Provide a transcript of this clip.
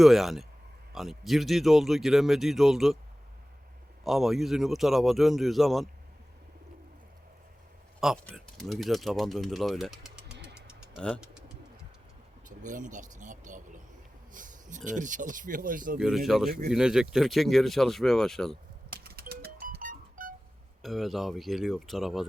Yani. Hani girdiği de oldu, giremediği de oldu. Ama yüzünü bu tarafa döndüğü zaman aferin. Ne güzel taban döndü la öyle. He? Turboya mı taktı, ne yaptı abi lan? Geri çalışmaya başladı. Geri inecek derken geri çalışmaya başladı. Evet abi, geliyor bu tarafa.